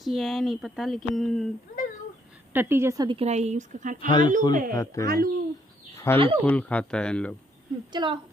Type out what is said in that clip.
क्या है नहीं पता, लेकिन टट्टी जैसा दिख रहा है ये उसका खाना। आलू फल फूल है, खाते हैं। आलू। फल फूल खाता है इन लोग। चलो।